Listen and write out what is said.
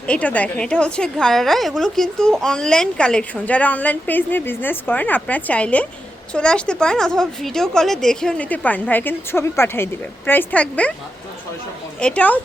এটা দেখেন, এটা হচ্ছে ঘাড়ারা। এগুলো কিন্তু অনলাইন কালেকশন। যারা অনলাইন পেজ নিয়ে বিজনেস করেন, আপনারা চাইলে চলে আসতে পারেন অথবা ভিডিও কলে দেখেও নিতে পারেন। ভাই কিন্তু ছবি পাঠিয়ে দিবে। প্রাইস থাকবে এটাও।